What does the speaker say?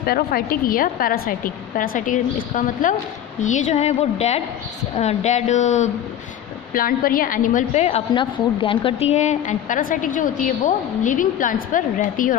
स्पेरोफाइटिक या parasitic. Parasitic इसका मतलब ये जो है वो डेड प्लांट पर या एनिमल पे अपना फूड गेन करती है, एंड पैरासाइटिक जो होती है वो लिविंग प्लांट्स पर रहती है और।